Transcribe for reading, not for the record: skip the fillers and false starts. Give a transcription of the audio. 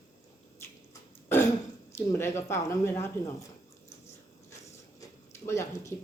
กินมาได้ก็เปล่าน้ำเวลาพี่น้อง บ่อยากให้คลิป